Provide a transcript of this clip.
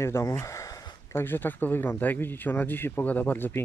W domu. Także tak to wygląda. Jak widzicie, u nas dzisiaj pogoda bardzo piękna.